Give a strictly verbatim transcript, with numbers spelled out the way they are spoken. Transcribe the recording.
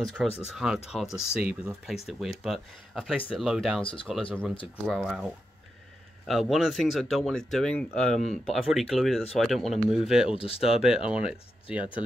Those crows, it's hard, hard to see because I've placed it weird, but I've placed it low down so it's got loads of room to grow out. Uh, one of the things I don't want it doing, um, but I've already glued it, so I don't want to move it or disturb it. I want it, yeah, to